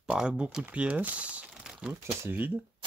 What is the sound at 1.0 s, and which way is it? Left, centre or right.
Crumpling, right.